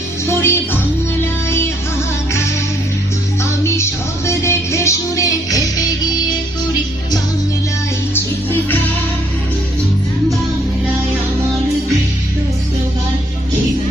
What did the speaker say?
করি বাংলায় হাহাকার। আমি সব দেখে শুনে খেপে গিয়ে করি বাংলায় চিৎকার। বাংলায় আমার দীপ্ত স্লোগান।